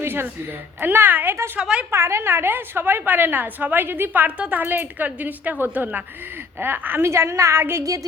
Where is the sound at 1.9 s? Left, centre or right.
Right.